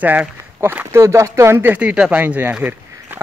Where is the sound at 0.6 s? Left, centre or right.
Right.